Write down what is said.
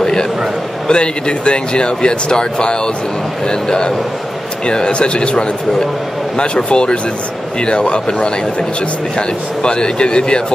It yet. Right. But then you can do things, you know, if you had starred files and you know, essentially just running through it. I'm not sure folders is, you know, up and running. I think it's just kind of, but if you have